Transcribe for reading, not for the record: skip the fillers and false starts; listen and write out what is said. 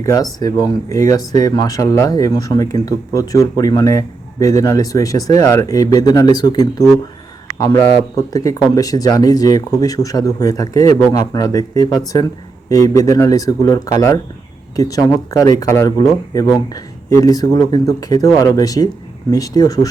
গাছ এবং এই গাছে মাশাআল্লাহ এই মৌসুমে কিন্তু প্রচুর পরিমাণে বেদেনা লিচু এসেছে। আর এই বেদেনা লিচু কিন্তু আমরা প্রত্যেকেই কম বেশি জানি যে খুবই সুস্বাদু হয়ে থাকে এবং আপনারা দেখতেই পাচ্ছেন এই বেদেনা লিচুগুলোর কালার কি চমৎকার এই কালারগুলো, এবং এই লিচুগুলো কিন্তু খেতেও আরও বেশি মিষ্টি ও।